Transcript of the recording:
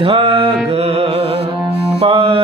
ध ग प.